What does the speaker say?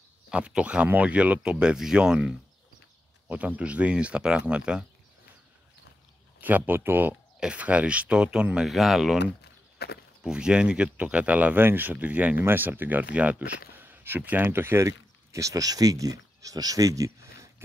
Από το χαμόγελο των παιδιών όταν τους δίνεις τα πράγματα και από το ευχαριστώ των μεγάλων που βγαίνει και το καταλαβαίνεις ότι βγαίνει μέσα από την καρδιά τους. Σου πιάνει το χέρι και στο σφίγγει, στο σφίγγει.